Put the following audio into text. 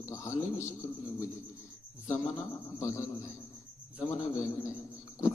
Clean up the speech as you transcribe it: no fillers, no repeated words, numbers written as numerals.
हाले विशी करून बोली, जमाना बदललाय, जमाना वेगळा आहे.